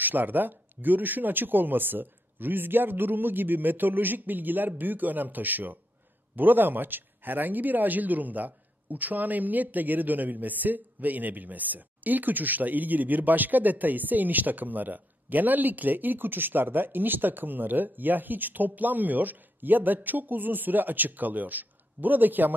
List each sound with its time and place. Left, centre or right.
0.0 s speech: right